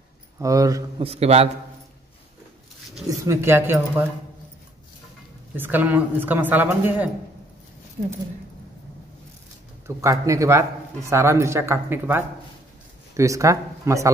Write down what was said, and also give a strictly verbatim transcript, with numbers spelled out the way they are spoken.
और उसके बाद इसमें क्या क्या होगा, इसका इसका मसाला बन गया है। तो काटने के बाद, सारा मिर्चा काटने के बाद तो इसका मसाला।